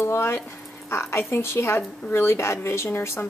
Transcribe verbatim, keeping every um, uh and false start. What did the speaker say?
A lot. I think she had really bad vision or something.